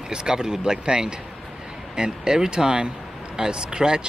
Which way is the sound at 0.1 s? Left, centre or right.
Right.